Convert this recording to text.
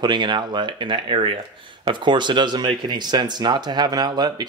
Putting an outlet in that area. Of course, it doesn't make any sense not to have an outlet.